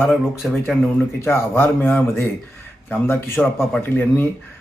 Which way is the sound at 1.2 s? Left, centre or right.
Left.